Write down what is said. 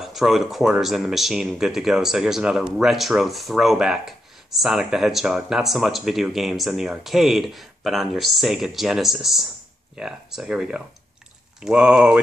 Throw the quarters in the machine and good to go. So here's another retro throwback Sonic the Hedgehog. Not so much video games in the arcade, but on your Sega Genesis. Yeah, so here we go. Whoa,